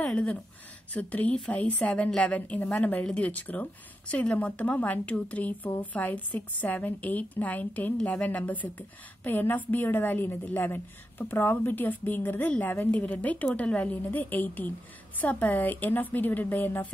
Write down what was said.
எழுதணும். ஸோ 3, 5, 7, 11 இந்த மாதிரி நம்ம எழுதி வச்சுக்கிறோம். ஸோ இதில் மொத்தமாக 1, 2, 3, 4, 5, 6, 7, 8, 9, 10, 11 நம்பர்ஸ் இருக்குது. இப்போ என் ஆஃப் பியோட வேல்யூ என்னது? 11. இப்போ ப்ராபபிலிட்டி ஆஃப் பிங்கிறது 11 divided by total value என்னது? 18. ஸோ அப்போ n of B divided by n of